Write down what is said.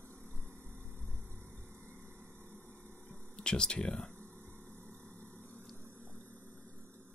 Just here.